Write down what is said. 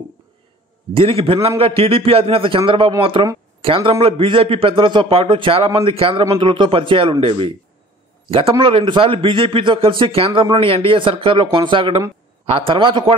దీనికి భిన్నంగా టీడీపీ అధినేత చంద్రబాబు మాత్రం కేంద్రంలో బీజేపీ పెద్దలతో పాటు చాలా మంది కేంద్ర మంత్రులతో పరిచయాలుండేవి. గతంలో రెండుసార్లు బీజేపీతో కలిసి కేంద్రంలోని ఎన్డీఏ సర్కారులో కొనసాగడం, ఆ తర్వాత కూడా